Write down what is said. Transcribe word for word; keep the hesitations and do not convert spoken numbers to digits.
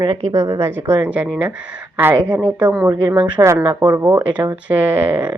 আপনারা কীভাবে ভাজি করেন জানি না। আর এখানে তো মুরগির মাংস রান্না করব, এটা হচ্ছে।